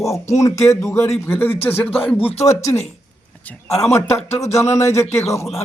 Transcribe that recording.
কখন কে দু গাড়ি ফেলে দিচ্ছে সেটা তো আমি বুঝতে পারছি না। আচ্ছা। আর আমার ট্রাক্টরও জানা নাই যে কে কখন।